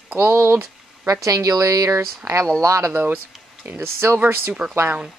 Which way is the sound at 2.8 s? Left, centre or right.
Right.